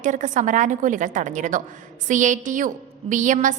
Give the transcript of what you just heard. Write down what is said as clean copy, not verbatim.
സമരാനുകൂലികൾ തടഞ്ഞിരുന്നു. CITU, BMS.